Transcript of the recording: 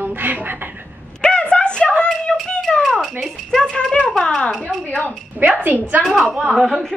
弄太白了。干啥小啊？你有病哦！没事，这要擦掉吧？不用不用，不要紧张好不好？